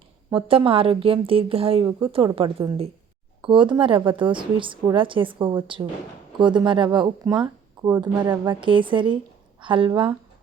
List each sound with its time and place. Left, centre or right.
0.3 s a woman's voice: centre